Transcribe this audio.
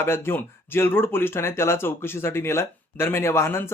ताब्यात घेऊन gel road police ठाण्यात त्याला चौकशीसाठी नेलाय. दरम्यान या वाहनांचा